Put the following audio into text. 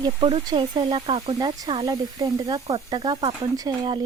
ఎప్పుడూ చేసేలా కాకుండా చాలా డిఫరెంట్గా కొత్తగా పప్పును చేయాలి.